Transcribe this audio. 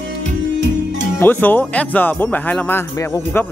Bốn số SR4725A bên em có cung cấp.